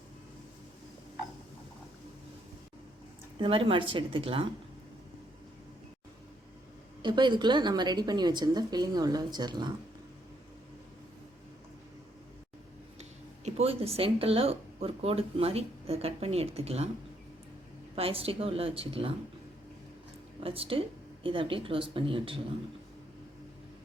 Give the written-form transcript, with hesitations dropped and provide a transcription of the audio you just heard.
இந்த மாதிரி மடித்து எடுத்துக்கலாம். இப்போ இதுக்குள்ளே நம்ம ரெடி பண்ணி வச்சுருந்த ஃபில்லிங்கை உள்ளே வச்சிடலாம். இப்போது இது சென்டரில் ஒரு கோடுக்கு மாதிரி இதை கட் பண்ணி எடுத்துக்கலாம். இப்போ ஐஸ்டிக்கை உள்ளே வச்சுக்கலாம். வச்சுட்டு இதை அப்படியே க்ளோஸ் பண்ணி விட்டுடலாம்.